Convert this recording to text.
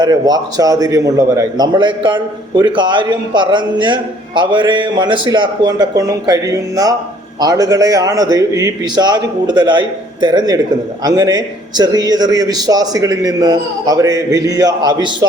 വാക്ചാതുര്യമുള്ളവരായി, നമ്മളെക്കാൾ ഒരു കാര്യം പറഞ്ഞ് അവരെ മനസ്സിലാക്കുവാൻ തക്കവണ്ണം കഴിയുന്ന ആളുകളെയാണത് ഈ പിശാച് കൂടുതലായി തെരഞ്ഞെടുക്കുന്നത്. അങ്ങനെ ചെറിയ ചെറിയ വിശ്വാസികളിൽ നിന്ന് അവരെ വലിയ.